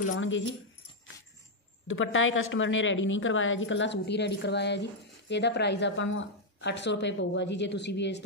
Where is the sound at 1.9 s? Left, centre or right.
Left.